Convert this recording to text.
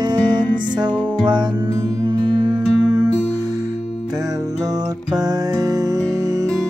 นสวรรค์ ตลอดไป